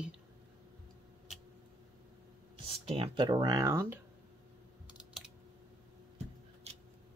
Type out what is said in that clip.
Stamp it around.